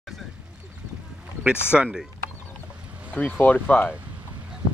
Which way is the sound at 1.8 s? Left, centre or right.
Centre.